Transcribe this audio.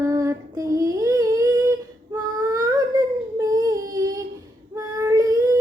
வார்த்தையே வானன்பே வழி.